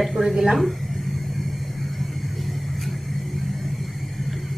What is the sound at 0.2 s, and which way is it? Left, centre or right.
Speech, centre.